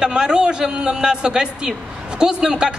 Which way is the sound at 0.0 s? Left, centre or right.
Centre.